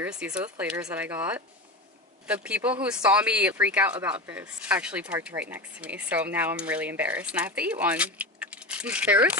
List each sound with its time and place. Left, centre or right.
0.0 s speech: centre